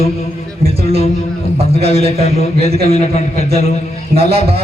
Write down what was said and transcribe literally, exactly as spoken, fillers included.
మిత్రులు, పత్రికా విలేకరులు, వేదిక మీదటువంటి పెద్దలు, నల్ల.